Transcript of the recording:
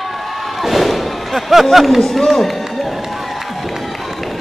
There is no.